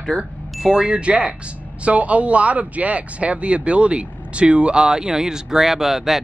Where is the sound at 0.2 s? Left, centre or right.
Centre.